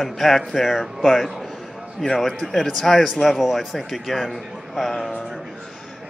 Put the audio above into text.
Unpack there, but at its highest level, I think, again,